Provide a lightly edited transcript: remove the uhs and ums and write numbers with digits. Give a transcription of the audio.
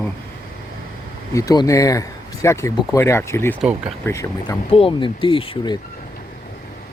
І то не в всяких букварях чи лістовках пише, ми там помним 1000 лет.